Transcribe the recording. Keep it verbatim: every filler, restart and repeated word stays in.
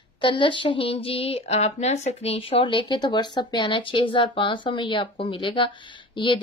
तलत शाहीन जी, आप ना स्क्रीनशॉट लेके तो व्हाट्सएप पे आना। छह हजार पाँच सौ में ये आपको मिलेगा। ये।